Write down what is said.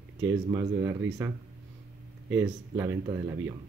Que es más de dar risa, es la venta del avión.